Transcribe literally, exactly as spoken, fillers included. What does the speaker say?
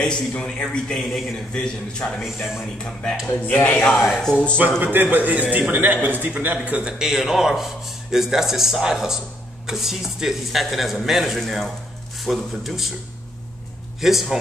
Basically doing everything they can envision to try to make that money come back. Exactly. In their eyes. Full But but then but it's Yeah. deeper than that. But it's deeper than that because the A and R is that's his side hustle. Cause he's still, he's acting as a manager now for the producer. His home.